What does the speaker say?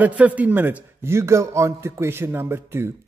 At 15 minutes, you go on to question number 2.